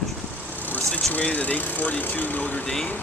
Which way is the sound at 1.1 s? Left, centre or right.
Left.